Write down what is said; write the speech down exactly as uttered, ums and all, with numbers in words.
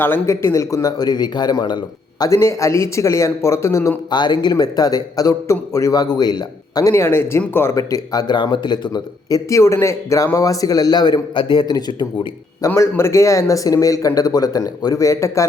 കളം കെട്ടി നിൽക്കുന്ന ഒരു വികാരമാണല്ലോ. അതിനെ അലിയിച്ചു കളയാൻ പുറത്തുനിന്നും ആരെങ്കിലും എത്താതെ അതൊട്ടും ഒഴിവാകുകയില്ല. അങ്ങനെയാണ് ജിം കോർബറ്റ് ആ ഗ്രാമത്തിലെത്തുന്നത്. എത്തിയ ഉടനെ ഗ്രാമവാസികളെല്ലാവരും അദ്ദേഹത്തിന് ചുറ്റും കൂടി. നമ്മൾ മൃഗയ എന്ന സിനിമയിൽ കണ്ടതുപോലെ തന്നെ ഒരു വേട്ടക്കാരൻ.